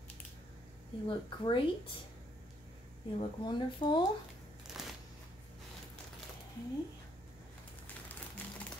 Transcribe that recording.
They look great. They look wonderful. Okay.